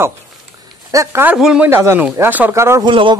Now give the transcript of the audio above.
কাৰ ভুল মই নাজানো, এয়া চৰকাৰৰ ভুল হ'ব।